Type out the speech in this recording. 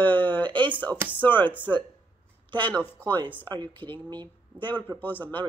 Ace of Swords, Ten of Coins. Are you kidding me? They will propose a marriage.